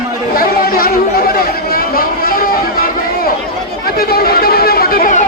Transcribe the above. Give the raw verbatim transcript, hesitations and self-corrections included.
ದಯಮಾಡಿ ಯಾರು ಹೋಗಬೇಡಿ. ಮಾಧ್ಯಮದವರು ಮುಂದೆ ಬನ್ನಿ, ಮಕ್ಕಳು.